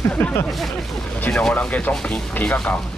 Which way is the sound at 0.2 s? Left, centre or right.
Left.